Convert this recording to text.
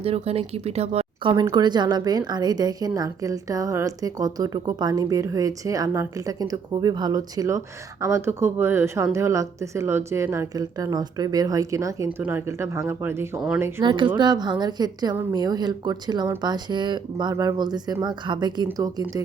ওখানে কি পিঠা কমেন্ট করে জানাবেন। আর এই দেখেন নারকেলটাতে কতটুকু পানি বের হয়েছে। আর নারকেলটা কিন্তু খুবই ভালো ছিল। আমার তো খুব সন্দেহ লাগতেছিল যে নারকেলটা নষ্টই বের হয় কিনা, কিন্তু নারকেলটা ভাঙার পরে দেখি অনেক নারকেলটা ভাঙার ক্ষেত্রে আমার মেয়েও হেল্প করছিল আমার পাশে, বারবার বলতেছে মা খাবে, কিন্তু ও কিন্তু।